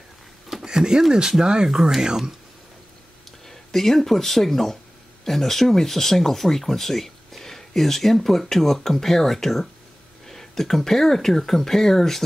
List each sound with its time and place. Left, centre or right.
0.7 s speech: centre
1.7 s speech: centre
3.4 s speech: centre